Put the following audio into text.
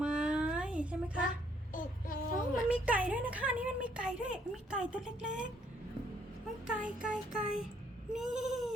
ไม้ใช่ไหมคะ อีกอัน โอ้มันมีไก่ด้วยนะคะอันนี้มันมีไก่ด้วย มีไก่ตัวเล็กๆมันไก่ไก่ไก่นี่